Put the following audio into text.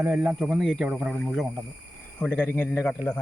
എല്ലാം ചുമന്ന് കയറ്റി അവിടെ മുഴുവൻ കൊണ്ടുവന്നു. അതുപോലെ കരിങ്കല്ലിന്റെ കട്ടില.